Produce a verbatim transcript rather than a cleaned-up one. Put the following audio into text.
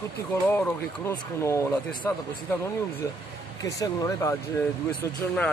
Tutti coloro che conoscono la testata Positano News, che seguono le pagine di questo giornale.